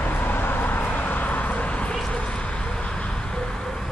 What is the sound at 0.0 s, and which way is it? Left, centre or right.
Vehicle, left.